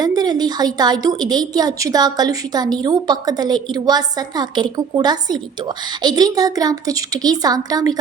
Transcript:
ಒಂದರಲ್ಲಿ ಹರಿತಾ ಇದ್ದು, ಇದೇ ತ್ಯಾಜ್ಯದ ಕಲುಷಿತ ನೀರು ಪಕ್ಕದಲ್ಲೇ ಇರುವ ಸಣ್ಣ ಕೆರೆಗೂ ಕೂಡ ಸೇರಿತ್ತು. ಇದರಿಂದ ಗ್ರಾಮದ ಜನರಿಗೆ ಸಾಂಕ್ರಾಮಿಕ.